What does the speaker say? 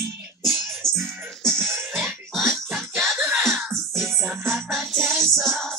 Everyone come gather round. It's a high five dance off.